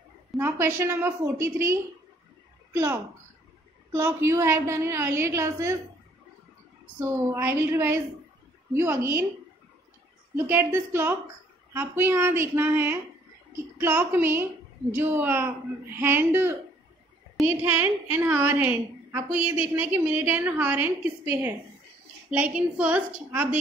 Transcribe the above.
Now question number 43, clock. Clock you have done in earlier classes, so I will revise you again. Look at this clock. आपको यहाँ देखना है कि clock में जो hand, minute hand and hour hand, आपको ये देखना है कि minute hand और हावर हैंड किस पे है। Like in first आप